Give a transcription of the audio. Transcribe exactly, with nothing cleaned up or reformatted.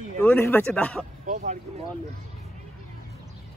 तू नहीं बचदा।